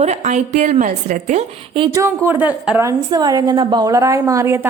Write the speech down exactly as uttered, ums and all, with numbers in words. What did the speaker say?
ഒരു I P L മത്സരത്തിൽ ഏറ്റവും കൂടുതൽ റൺസ് വഴങ്ങുന്ന ബൗളറായി മാറിയ.